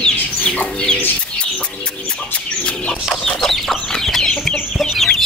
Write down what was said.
(no speech)